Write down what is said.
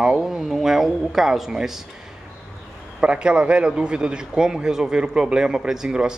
Não é o caso, mas para aquela velha dúvida de como resolver o problema para desengrossar.